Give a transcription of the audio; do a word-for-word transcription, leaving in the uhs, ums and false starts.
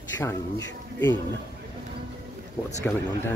Change in what's going on down.